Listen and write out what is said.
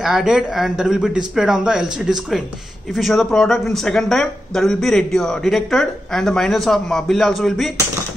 Added and that will be displayed on the LCD screen. If you show the product in second time, that will be detected and the minus of bill also will be.